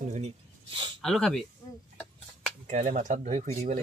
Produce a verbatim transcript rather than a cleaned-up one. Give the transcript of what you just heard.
শুনি। আলু খাবি? কাইলৈ মাথাত ধৰি শুই থাকিব লাগিব।